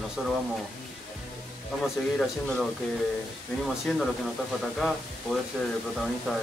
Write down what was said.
Nosotros vamos a seguir haciendo lo que venimos haciendo, lo que nos trajo hasta acá, poder ser el protagonista.